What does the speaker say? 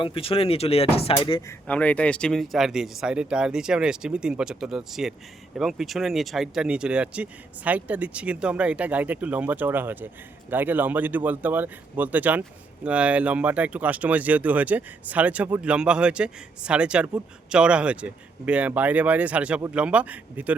এবং পিছনে নিয়ে চলে যাচ্ছি। সাইডে আমরা এটা এসটিমি টায়ার দিয়েছি, সাইডে টায়ার দিয়েছি আমরা এসটিমি 375 সিএর। এবং পিছনে নিয়ে সাইডটা নিয়ে চলে যাচ্ছি। সাইডটা দিচ্ছি কিন্তু আমরা এটা গাড়িটা একটু লম্বা চওড়া হয়েছে। গাড়িটা লম্বা যদি বলতে চান, লম্বাটা একটু কাস্টমাইজ যেহেতু হয়েছে, 6.5 ফুট লম্বা হয়েছে, 4.5 ফুট চওড়া হয়েছে। বাইরে বাইরে 6.5 ফুট লম্বা, ভিতর।